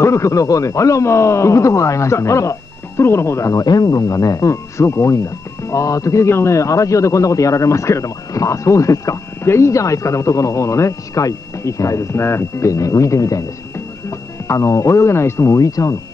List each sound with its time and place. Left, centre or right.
0.0 s speech: left
3.6 s speech: left
9.4 s speech: left
14.5 s speech: left